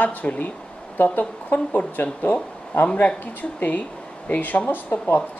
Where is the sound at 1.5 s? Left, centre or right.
Left.